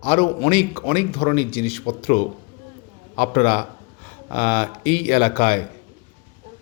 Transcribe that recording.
আরও অনেক অনেক ধরনের জিনিসপত্র আপনারা এই এলাকায়।